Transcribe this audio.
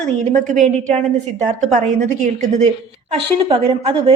നീലിമക്ക് വേണ്ടിയിട്ടാണെന്ന് സിദ്ധാർത്ഥ് പറയുന്നത് കേൾക്കുന്നത്. അശ്വിന് പകരം അത്.